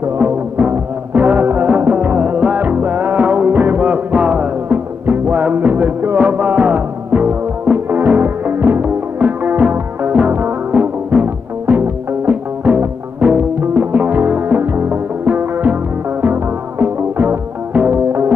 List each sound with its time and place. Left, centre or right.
0.2 s music: right